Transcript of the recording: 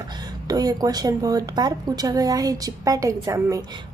तो ये क्वेश्चन बहुत बार पूछा गया है जीपैट एग्जाम में।